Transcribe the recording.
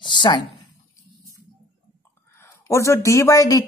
Sine. और जो d by D.